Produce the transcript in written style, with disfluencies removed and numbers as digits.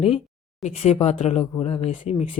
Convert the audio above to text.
Mixie పాత్రలో కూడా వేసి మిక్సీ.